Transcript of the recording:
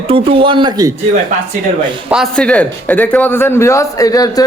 2-2-1 নাকি? জি ভাই, 5 সিটের ভাই। 5 সিটের। এই দেখতে পাচ্ছেন ভিউয়ার্স, এটা হচ্ছে।